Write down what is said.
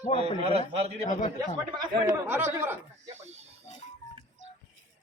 महाराज, महाराज इकडे. महाराज.